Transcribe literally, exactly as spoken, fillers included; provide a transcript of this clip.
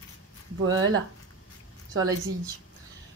Voilà, sur la zille.